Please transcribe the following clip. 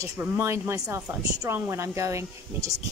Just remind myself that I'm strong when I'm going, and it just